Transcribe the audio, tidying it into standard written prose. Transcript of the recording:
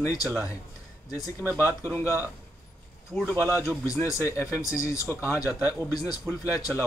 नहीं चला है। जैसे कि मैं बात करूंगा फूड वाला जो बिजनेस है, FMCG जिसको कहा जाता है, वो business full flash चला।